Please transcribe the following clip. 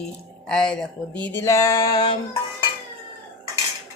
এই দেখো, দিয়ে দিলাম।